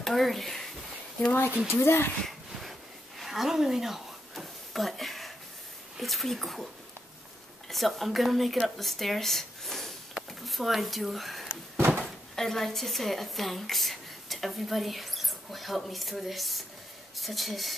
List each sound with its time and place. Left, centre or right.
0.0 s speech: centre
1.7 s speech: left
3.2 s a sound: centre
5.9 s speech: centre
7.7 s speech: centre